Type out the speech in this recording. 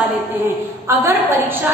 देते हैं। अगर परीक्षा